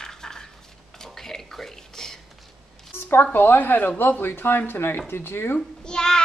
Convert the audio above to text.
Okay, great. Sparkle, I had a lovely time tonight, did you? Yeah.